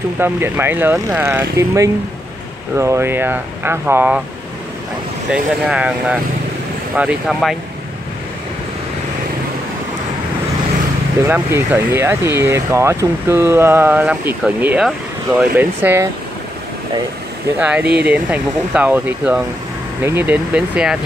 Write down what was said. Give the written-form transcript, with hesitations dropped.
Trung tâm điện máy lớn là Kim Minh, rồi A Hò, đây ngân hàng Maritime Bank. Đường Nam Kỳ Khởi Nghĩa thì có chung cư Nam Kỳ Khởi Nghĩa, rồi bến xe. Đấy, những ai đi đến thành phố Vũng Tàu thì thường nếu như đến bến xe thì